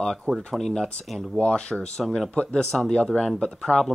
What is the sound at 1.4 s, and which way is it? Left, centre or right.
Speech, left.